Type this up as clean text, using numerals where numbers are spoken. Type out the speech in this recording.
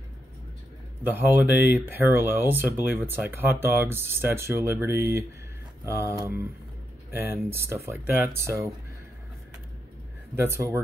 The holiday parallels, I believe it's like hot dogs, Statue of Liberty, and stuff like that. So that's what we're